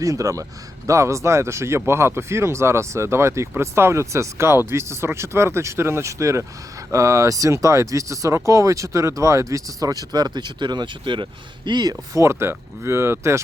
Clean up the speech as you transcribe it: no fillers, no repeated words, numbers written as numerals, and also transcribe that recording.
Циліндрами. Да, ви знаєте, що є багато фірм зараз. Давайте їх представлю. Це Scout 244 4х4, Сінтай 240 4.2 і 244 4х4 і Forte теж.